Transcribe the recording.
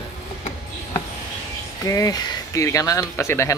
Oke, kiri kanan pasti ada.